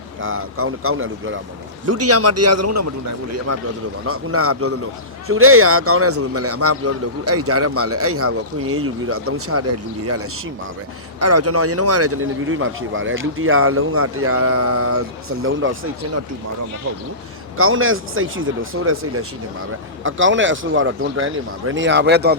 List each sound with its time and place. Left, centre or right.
0.2 s a man's voice: right
4.0 s a man's voice: right
11.2 s a man's voice: right
17.6 s speech: right